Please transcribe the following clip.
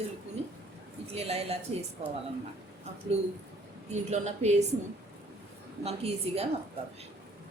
చల్లుకుని ఇట్లా ఇలా ఇలా చేసుకోవాలన్నమాట. అప్పుడు దీంట్లో ఉన్న పేసు మనకి ఈజీగా వస్తుంది.